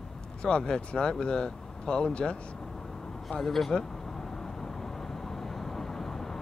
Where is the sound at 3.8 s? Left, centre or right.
Centre.